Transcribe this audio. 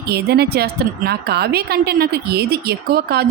ఏదైనా చేస్తాను, నా కావ్య కంటే నాకు ఏది ఎక్కువ కాదు.